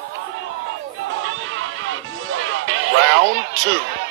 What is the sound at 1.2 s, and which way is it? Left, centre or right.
Music, right.